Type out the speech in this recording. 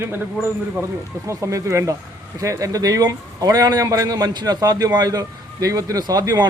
എന്റെ കൂടെ നിന്നൊരു പറഞ്ഞു, ക്രിസ്മസ് സമയത്ത് വേണ്ട. പക്ഷേ എന്റെ ദൈവം അവിടെയാണ് ഞാൻ പറയുന്നത്, മനുഷ്യന് അസാധ്യമായത് ദൈവത്തിന് സാധ്യമാണ്.